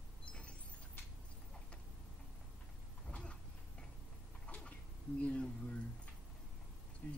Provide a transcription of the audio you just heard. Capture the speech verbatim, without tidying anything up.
Get over.